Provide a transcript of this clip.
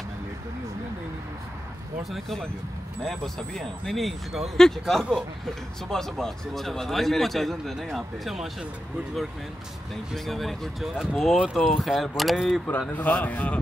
मैं लेट तो नहीं हो गया? नहीं। और सुने, कब आए? मैं बस अभी आया हूँ। नहीं, शिकागो। शिकागो सुबह सुबह सुबह सुबह। मेरे कज़न है ना यहाँ पे। अच्छा, माशाल्लाह, good work man. Thank you so much. Good job. वो तो खैर बड़े ही पुराने ज़माने हैं।